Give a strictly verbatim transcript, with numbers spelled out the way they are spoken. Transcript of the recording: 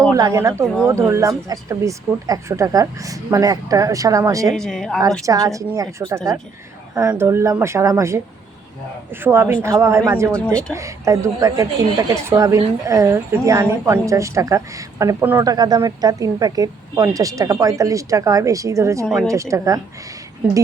লাগে না, তবুও ধরলাম একটা বিস্কুট একশো টাকার, মানে একটা সারা মাসের, আর চা চিনি একশো টাকার ধরলাম সারা মাসে। সোয়াবিন খাওয়া হয় মাঝে মধ্যে, তাই দু প্যাকেট তিন প্যাকেট সোয়াবিন যদি আনি পঞ্চাশ টাকা, মানে পনেরো টাকা দামেরটা তিন প্যাকেট পঞ্চাশ টাকা, পঁয়তাল্লিশ টাকা হয়, বেশিই ধরেছি পঞ্চাশ টাকা।